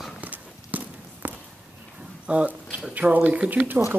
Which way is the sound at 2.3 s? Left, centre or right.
Centre.